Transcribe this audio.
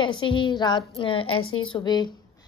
ऐसे ही रात, ऐसे ही सुबह।